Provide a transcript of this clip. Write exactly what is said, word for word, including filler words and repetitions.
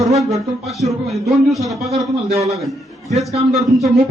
रोज भेटतो पाचशे रुपये, म्हणजे दोन दिवसाचा पगार तुम्हाला द्यावा लागेल. तेच काम जर तुमचं मोफत.